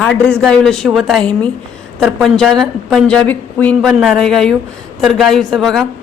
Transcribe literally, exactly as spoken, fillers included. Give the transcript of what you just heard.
हा ड्रेस गायूला शिवत आहे मी. तर पंजा पंजाबी क्वीन बनणार आहे गायू. तर गायूचं बघा.